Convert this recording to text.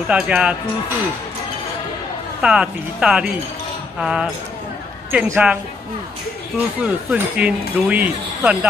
大家诸事大吉大利啊，健康，诸事顺心如意，赚到。